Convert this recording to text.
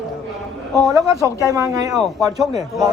โอ้แล้วก็ส่งใจมาไงเอ้าก่อนชกเนี่ยบอก